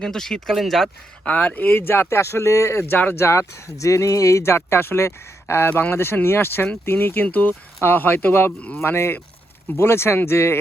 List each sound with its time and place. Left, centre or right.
0.0 s speech: centre
1.2 s speech: centre
1.6 s speech: left
2.0 s speech: left
2.9 s speech: left
3.2 s speech: left
4.5 s speech: left
7.3 s speech: left
7.8 s speech: left